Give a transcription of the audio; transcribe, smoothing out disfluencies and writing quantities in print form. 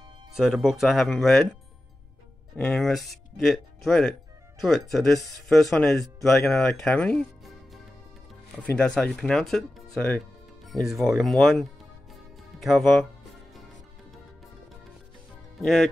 So the books I haven't read. And let's get to it. So this first one is Dragon Academy. I think that's how you pronounce it. So here's volume 1 cover. Yeah,